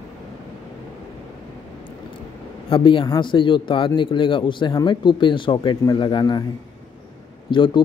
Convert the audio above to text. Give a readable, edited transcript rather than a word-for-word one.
अब यहाँ से जो तार निकलेगा उसे हमें 2 पिन सॉकेट में लगाना है। जो 2